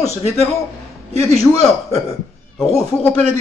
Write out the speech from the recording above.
Vétérans, il y a des joueurs. Il faut repérer des